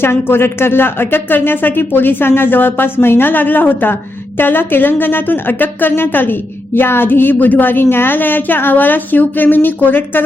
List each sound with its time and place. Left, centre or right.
0.0 s a woman's voice: left